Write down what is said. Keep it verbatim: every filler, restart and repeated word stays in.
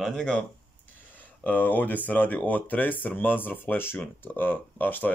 Na njega. Uh, ovdje se radi o Tracer Muzzle Flash Unit. Uh, a šta je?